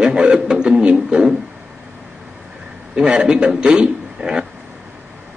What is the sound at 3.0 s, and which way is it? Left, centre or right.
A man's voice, centre.